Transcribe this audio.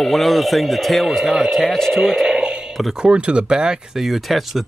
One other thing, the tail is not attached to it, but according to the back, that you attach the